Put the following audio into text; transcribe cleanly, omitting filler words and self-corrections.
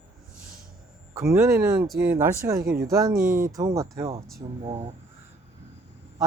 금년에는 이제 날씨가 이게 유난히 더운 것 같아요. 지금 뭐.